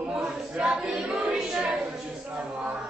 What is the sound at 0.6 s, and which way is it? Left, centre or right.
Choir, centre.